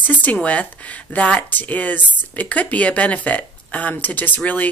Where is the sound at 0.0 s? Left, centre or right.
Left.